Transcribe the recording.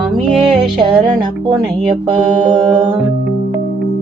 స్వామియే శరణ పునయ్యప్ప.